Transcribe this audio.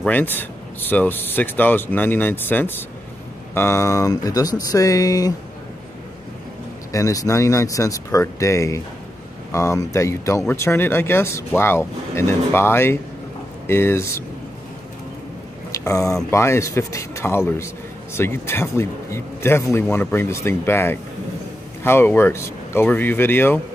Rent, so $6.99. It doesn't say, and it's 99 cents per day that you don't return it, I guess. Wow. And then buy is $50. So you definitely want to bring this thing back. How it works. Overview video.